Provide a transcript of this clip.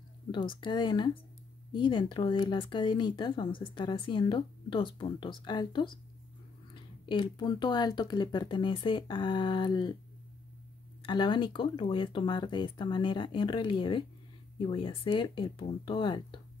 Dos cadenas y dentro de las cadenitas vamos a estar haciendo dos puntos altos. El punto alto que le pertenece al abanico lo voy a tomar de esta manera en relieve y voy a hacer el punto alto.